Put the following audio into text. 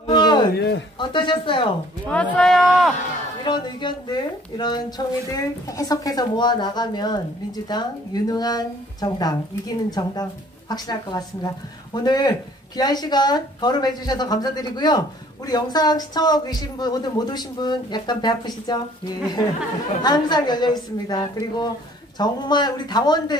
예. 어떠셨어요? 좋았어요. 이런 의견들, 이런 총의들 계속해서 모아 나가면 민주당 유능한 정당, 이기는 정당 확실할 것 같습니다. 오늘 귀한 시간 걸음해 주셔서 감사드리고요. 우리 영상 시청하고 계신 분, 오늘 못 오신 분 약간 배 아프시죠? 예. 항상 열려 있습니다. 그리고 정말 우리 당원들.